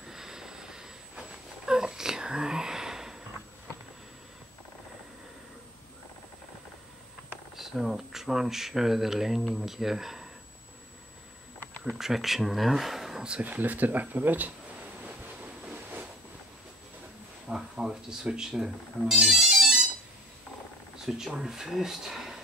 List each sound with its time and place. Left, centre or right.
0.0 s vehicle: centre
1.7 s a sound: centre
7.5 s speech: centre
11.8 s speech: centre
13.4 s speech: right
15.6 s a sound: right
17.5 s speech: centre
21.4 s speech: centre